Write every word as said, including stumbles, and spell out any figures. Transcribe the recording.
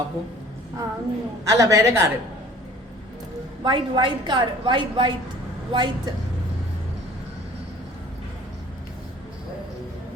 നോക്കൂ. ആ. അല്ല, വേറെ card. White, white card, white, white, white.